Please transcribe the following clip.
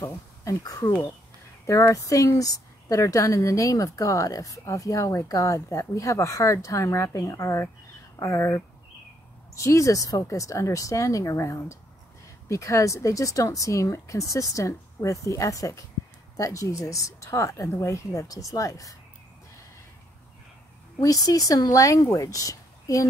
And cruel. There are things that are done in the name of God, of Yahweh God, that we have a hard time wrapping our Jesus-focused understanding around, because they just don't seem consistent with the ethic that Jesus taught and the way he lived his life. We see some language in